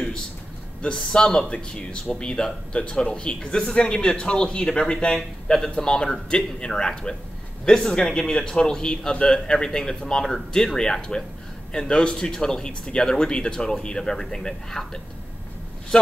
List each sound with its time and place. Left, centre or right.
0.8 s a man's voice: centre
5.5 s speech: centre